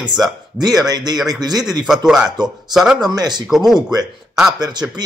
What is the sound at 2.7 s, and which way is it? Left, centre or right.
Speech, centre.